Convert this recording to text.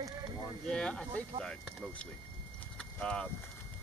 Yeah, I think. Side, mostly.